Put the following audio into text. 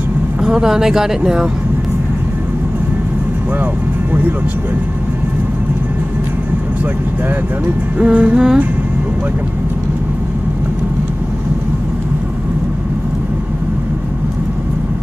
Hold on, I got it now. Wow, boy, he looks good. Looks like his dad, doesn't he? Mm-hmm. Look like him.